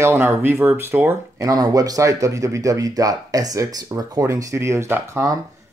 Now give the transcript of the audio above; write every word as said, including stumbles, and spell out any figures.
In our Reverb store and on our website, w w w dot essex recording studios dot com.